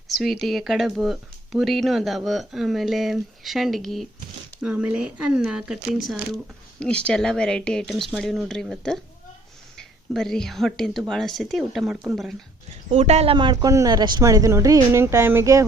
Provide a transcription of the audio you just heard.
ಸ್ವೀಟಿಗೆ ಕಡಬು, ಪುರಿನೂ ಅದಾವೆ, ಆಮೇಲೆ ಸಂಡ್ಗಿ, ಆಮೇಲೆ ಅನ್ನ, ಕಟ್ಟಿನ ಸಾರು, ಇಷ್ಟೆಲ್ಲ ವೆರೈಟಿ ಐಟಮ್ಸ್ ಮಾಡೀವಿ ನೋಡ್ರಿ ಇವತ್ತು. ಬರ್ರಿ, ಹೊಟ್ಟೆ ಅಂತೂ ಭಾಳ ಹಸೈತಿ, ಊಟ ಮಾಡ್ಕೊಂಡು ಬರೋಣ. ಊಟ ಎಲ್ಲ ಮಾಡ್ಕೊಂಡು ರೆಸ್ಟ್ ಮಾಡಿದ್ವಿ ನೋಡ್ರಿ. ಈವ್ನಿಂಗ್ ಟೈಮಿಗೆ.